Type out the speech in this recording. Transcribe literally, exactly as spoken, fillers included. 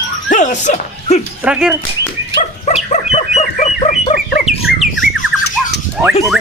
Terakhir. Oke deh.